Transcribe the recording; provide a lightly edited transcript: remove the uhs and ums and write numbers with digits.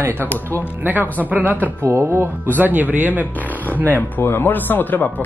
I tako to. Nekako sam prenatrpao ovo u zadnje vrijeme, nemam pojma, možda samo treba.